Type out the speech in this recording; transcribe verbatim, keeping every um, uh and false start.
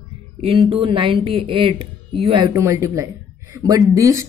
into ninety-eight you have to multiply. But this